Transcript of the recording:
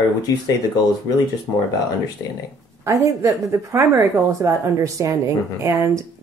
Or would you say the goal is really just more about understanding? I think that the primary goal is about understanding, and